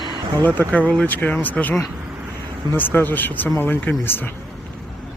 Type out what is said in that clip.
Але таке величке, я вам скажу, не скажу, що це маленьке місто.